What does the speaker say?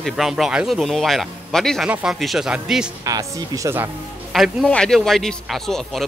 Brown brown. I also don't know why lah. But these are not farm fishes. These are sea fishes. I have no idea why these are so affordable.